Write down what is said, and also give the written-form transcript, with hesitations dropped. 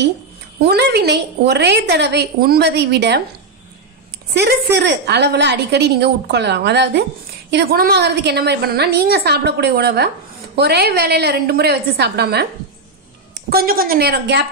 உணவினை ஒரே தடவை உண்பதை விட சிறு சிறு அளவுல அடிக்கடி நீங்க உட்கொள்ளலாம். அதாவது இது குணமாகறதுக்கு என்ன மாதிரி பண்ணணும்னா, நீங்க சாப்பிடக்கூடிய உணவை ஒரே வேளையில 2 முறை வச்சு சாப்பிடாம கொஞ்சம் கொஞ்சம் நேரம் கேப்.